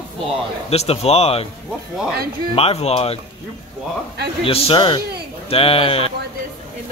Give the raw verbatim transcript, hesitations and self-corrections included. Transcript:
Vlog. This the vlog. What vlog? Andrew. My vlog. You vlog? Andrew, yes, sir. Dang.